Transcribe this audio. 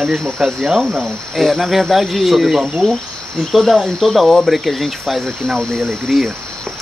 Na mesma ocasião, não? É, na verdade, Sobre bambu? Em toda obra que a gente faz aqui na Aldeia Alegria,